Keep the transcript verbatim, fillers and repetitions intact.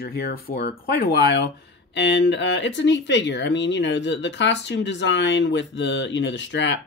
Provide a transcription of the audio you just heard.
Here for quite a while, and uh, it's a neat figure. I mean, you know, the, the costume design with the, you know, the strap.